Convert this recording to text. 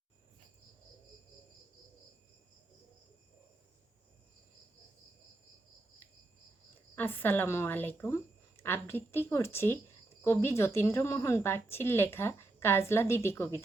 আসসালামু আলাইকুম। আবৃত্তি করছি কবি যতীন্দ্রমোহন বাগচীর লেখা কাজলা দিদি কবিতা।